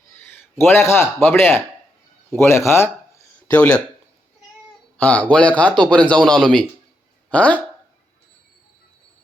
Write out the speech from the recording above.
गोळ्या खा बाबड्या, गोळ्या खा, ठेवल्यात. हां, गोळ्या खा, तोपर्यंत जाऊन आलो मी. हां.